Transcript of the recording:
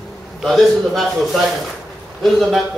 So this is a map that was taken. This is a map.